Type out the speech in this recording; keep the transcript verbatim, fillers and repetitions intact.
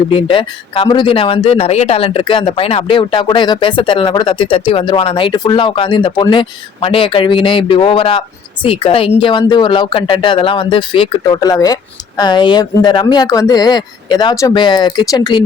இப்படின்ட்டு. கமருதீனை வந்து நிறைய டேலண்ட் இருக்கு. அந்த பையனை அப்படியே விட்டா கூட ஏதோ பேச தெரியலனா கூட தத்தி தத்தி வந்துருவான். நைட்டு ஃபுல்லாக உட்காந்து இந்த பொண்ணு மண்டையை கழுவிக்கின்னு இப்படி ஓவரா சி இங்கே வந்து ஒரு லவ் கண்டென்ட் அதெல்லாம் வந்து ஃபேக் டோட்டலாகவே. இந்த ரம்யாவுக்கு வந்து ஏதாச்சும் கிச்சன் க்ளீன்.